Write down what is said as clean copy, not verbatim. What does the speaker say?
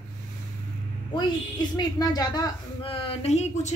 कोई इसमें इतना ज़्यादा नहीं कुछ।